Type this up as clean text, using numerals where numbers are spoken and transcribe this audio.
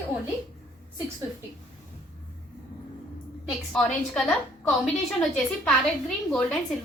Only 650. Next orange colour combination వచ్చేసి parrot green, gold and silver.